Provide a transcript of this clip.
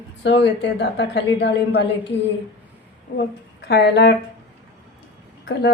चव येते दाताखाली डाळिंब आले की व खायला कलर.